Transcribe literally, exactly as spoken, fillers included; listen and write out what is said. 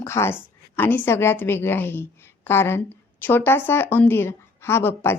खास आणि सगळ्यात वेगळे आहे, कारण छोटासा उंदीर हा बाप्पा.